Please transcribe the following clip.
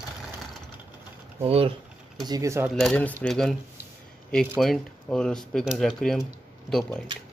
और इसी के साथ लेजेंड स्प्रिगन 1 पॉइंट और स्प्रिगन रेक्वियम 2 पॉइंट।